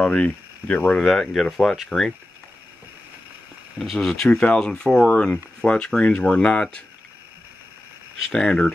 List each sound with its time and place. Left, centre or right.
0.0 s speech: centre
0.9 s speech: centre
3.8 s speech: centre
8.3 s speech: centre